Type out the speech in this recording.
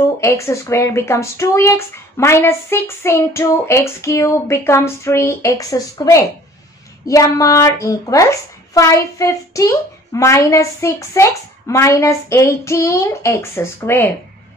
X square becomes 2x minus 6 into x cube becomes 3x square. MR equals 550 minus 6x minus 18x square.